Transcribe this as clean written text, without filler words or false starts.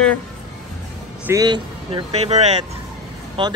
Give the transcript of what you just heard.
See, your favorite.